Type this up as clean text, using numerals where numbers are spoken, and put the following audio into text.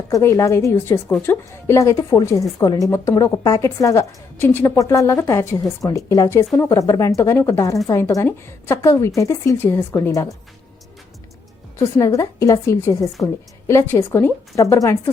చక్కగా ఇలాగైతే యూస్ చేసుకోవచ్చు. ఇలాగైతే ఫోల్డ్ చేసేసుకోవాలండి. మొత్తం కూడా ఒక ప్యాకెట్స్ లాగా చిన్న చిన్న పొట్లాల్లాగా తయారు చేసేసుకోండి. ఇలా చేసుకుని ఒక రబ్బర్ బ్యాండ్తో కానీ ఒక దారం సాయంతో కానీ చక్కగా వీటిని అయితే సీల్ చేసేసుకోండి. ఇలాగా చూస్తున్నారు కదా, ఇలా సీల్ చేసేసుకోండి. ఇలా చేసుకొని రబ్బర్ బ్యాండ్స్తో.